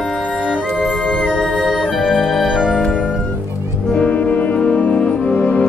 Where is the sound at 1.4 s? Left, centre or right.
Centre.